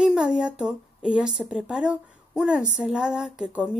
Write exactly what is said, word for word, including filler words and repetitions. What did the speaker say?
De inmediato ella se preparó una ensalada que comió.